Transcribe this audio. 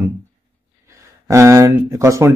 And corresponding.